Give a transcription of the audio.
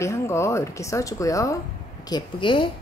한 거 이렇게 써주고요. 이렇게 예쁘게.